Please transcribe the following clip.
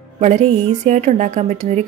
വളരെ ഈസി ആയിട്ട് ഉണ്ടാക്കാൻ പറ്റുന്നൊരു